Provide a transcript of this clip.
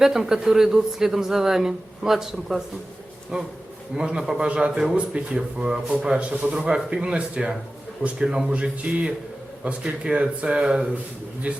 Ребятам, которые идут следом за вами, младшим классом? Ну, можна побажати успіхів, по-перше, по-друге, активності у шкільному житті, оскільки це дійсно.